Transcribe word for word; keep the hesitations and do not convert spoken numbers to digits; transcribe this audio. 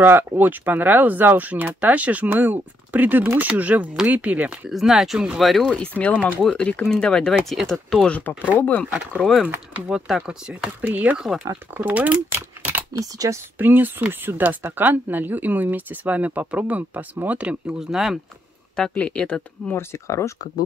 Очень понравилось, за уши не оттащишь. Мы предыдущий уже выпили. Знаю, о чем говорю, и смело могу рекомендовать. Давайте это тоже попробуем, откроем. Вот так вот все это приехало. Откроем. И сейчас принесу сюда стакан, налью, и мы вместе с вами попробуем, посмотрим и узнаем, так ли этот морсик хорош, как был.